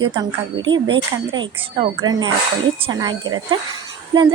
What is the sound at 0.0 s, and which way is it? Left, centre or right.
A woman's voice, centre.